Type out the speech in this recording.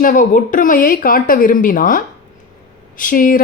ஒற்றுமையை காட்ட விரும்பினா. ஸ்ரீ.